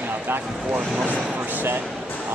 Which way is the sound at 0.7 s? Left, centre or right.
Right.